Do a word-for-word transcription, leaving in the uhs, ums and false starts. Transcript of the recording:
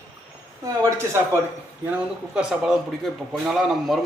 வடித்த சாப்பாடு. எனக்கு வந்து குக்கர் சாப்பாடு தான் பிடிக்கும். இப்போ கொஞ்ச நாளாக நம்ம மரும.